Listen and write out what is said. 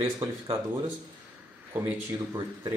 Três qualificadoras, cometido por